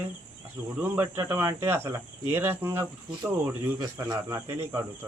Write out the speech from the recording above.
అసలు ఉడుము పట్టడం అంటే అసలు ఏ రకంగా ఫోటో ఒకటి చూపిస్తున్నారు, నాకు తెలియక అడుగుతున్నారు.